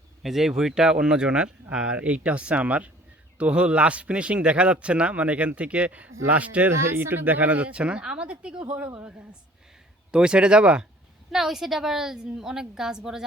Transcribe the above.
এই যে এই ভুঁইটা অন্য জনার আর এইটা হচ্ছে আমার। তো লাস্ট ফিনিশিং দেখা যাচ্ছে না, মানে এখান থেকে লাস্টের ইটুক দেখানো যাচ্ছে না। আমাদের থেকেও বড় বড় গাছ। তো ওই সাইডে যাবা? না, ওই সাইডে আবার অনেক গাছ বড়।